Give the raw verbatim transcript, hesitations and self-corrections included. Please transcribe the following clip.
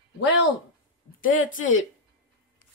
Well, that's it.